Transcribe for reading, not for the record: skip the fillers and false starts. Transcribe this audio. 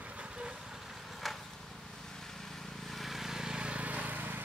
(no speech)